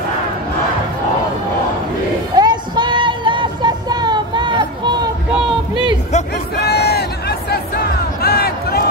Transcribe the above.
Israël assassin, Macron complice. Israël assassin, Macron.